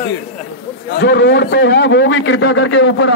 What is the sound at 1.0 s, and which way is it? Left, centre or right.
A man's voice, left.